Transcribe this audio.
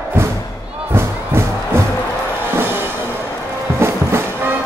(no speech)